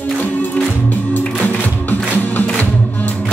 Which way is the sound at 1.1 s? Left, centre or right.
Left.